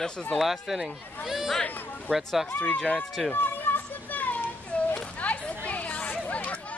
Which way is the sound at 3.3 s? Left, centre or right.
Left.